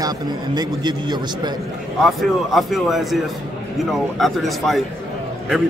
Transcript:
Happening, and they would give you your respect. I feel as if, you know, after this fight, every